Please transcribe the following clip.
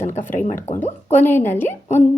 ತನಕ ಫ್ರೈ ಮಾಡಿಕೊಂಡು ಕೊನೆಯಲ್ಲಿ ಒಂದು.